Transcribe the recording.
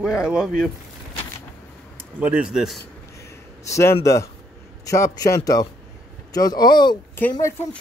I love you. What is this? Senda Chop Cento. Oh, came right from